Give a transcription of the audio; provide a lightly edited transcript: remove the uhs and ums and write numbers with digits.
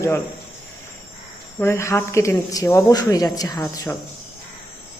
জল, মানে হাত কেটে নিচ্ছে, অবশ হয়ে যাচ্ছে হাত সব।